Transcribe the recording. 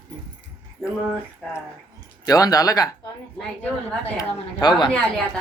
नमस्कार. जेवण झालं का? नाही, जेवण व्हायचंय. हो का? पाहुणे आले आता.